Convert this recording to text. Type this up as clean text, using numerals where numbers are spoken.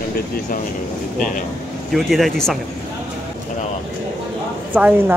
那边地上有东西跌了，又跌在地上了。看到吗？在哪？